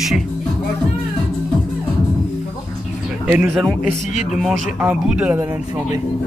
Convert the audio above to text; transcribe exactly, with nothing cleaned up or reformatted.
Et nous allons essayer de manger un bout de la banane flambée.